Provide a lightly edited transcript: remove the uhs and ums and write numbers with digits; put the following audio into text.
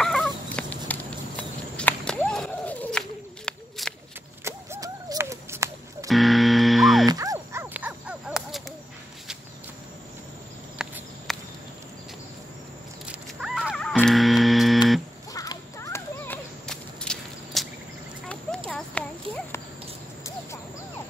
Oh, oh, oh, oh, oh, oh, oh. Ah! I got it. I think I'll stand here. You stand there.